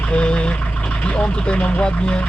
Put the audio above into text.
I on tutaj nam ładnie